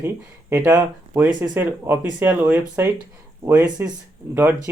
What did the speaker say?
এটা ওয়েসিসের official website oasis.gov।